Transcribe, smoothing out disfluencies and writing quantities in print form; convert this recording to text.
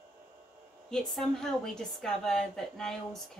Yet somehow we discover that nails can